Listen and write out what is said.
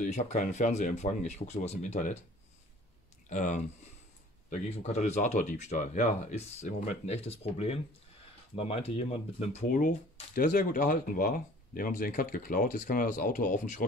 Ich habe keinen Fernsehempfang, ich gucke sowas im Internet. Da ging es um Katalysatordiebstahl. Ja, ist im Moment ein echtes Problem. Und da meinte jemand mit einem Polo, der sehr gut erhalten war, dem haben sie den Kat geklaut. Jetzt kann er das Auto auf den Schrott.